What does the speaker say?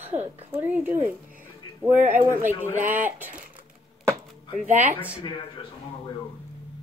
Look, what are you doing? Where I went like that and that. Text me the address. I'm on my way over.